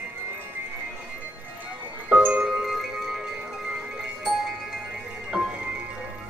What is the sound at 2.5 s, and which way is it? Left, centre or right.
Music, centre.